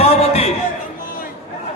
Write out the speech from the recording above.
সভাপতি।